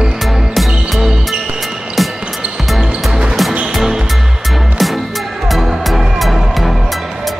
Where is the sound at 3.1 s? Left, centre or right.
Centre.